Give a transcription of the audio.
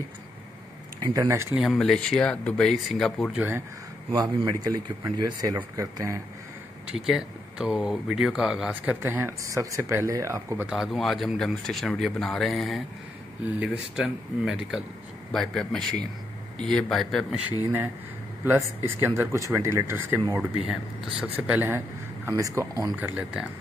Internationally हम Malaysia, Dubai, Singapore जो है वहाँ भी मेडिकल इक्विपमेंट जो है सेल आउट करते हैं। ठीक है, तो वीडियो का आगाज़ करते हैं। सबसे पहले आपको बता दूं, आज हम डेमोन्स्ट्रेशन वीडियो बना रहे हैं लिविस्टन medical BiPAP machine. ये बाईपेप मशीन है, प्लस इसके अंदर कुछ वेंटिलेटर्स के मोड भी हैं। तो सबसे पहले हैं हम इसको ऑन कर लेते हैं।